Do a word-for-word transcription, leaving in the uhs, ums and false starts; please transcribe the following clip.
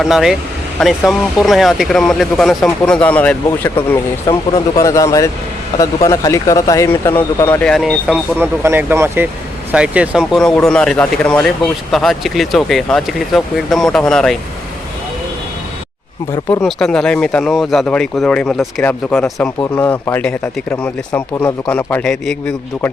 पाडणार आहे आणि संपूर्ण हे अतिक्रममधले दुकानं संपूर्ण जाणार आहेत. बघू शकता तुम्ही, हे संपूर्ण दुकानं जाणार आहेत. आता दुकानं खाली करत आहे मित्रांनो दुकानवाले आणि संपूर्ण दुकानं एकदम असे साईडचे संपूर्ण उडवणार आहेत अतिक्रमवाले. बघू शकता, हा चिखली चौक आहे. हा चिखली चौक एकदम मोठा होणार आहे. भरपूर नुकसान झालं आहे मित्रांनो. जाधवाडी कुदळवाडीमधलं स्क्रॅप दुकानं संपूर्ण पाडले आहेत. अतिक्रममधले संपूर्ण दुकानं पाडले आहेत. एक बी दुकान.